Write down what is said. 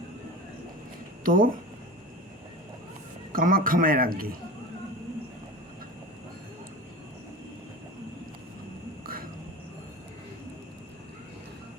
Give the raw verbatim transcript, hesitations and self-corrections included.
তো কামাখ্যা মায়ের রাজ্ঞী।